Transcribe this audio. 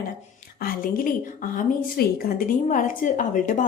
അല്ലെങ്കിൽ ആമി ശ്രീകാന്തിനെയും വളച്ച് അവളുടെ.